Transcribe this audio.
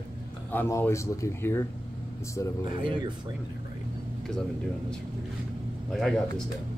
I'm always looking here instead of over there. How do you know you're framing it right? Because I've been doing this for 3 years. Like, I got this down.